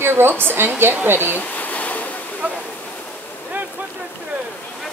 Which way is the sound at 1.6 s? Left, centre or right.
Left.